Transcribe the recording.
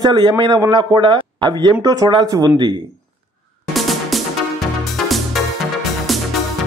ఏమైనా ఉన్నా కూడా అవి ఏమిటో చూడాల్సి ఉంది.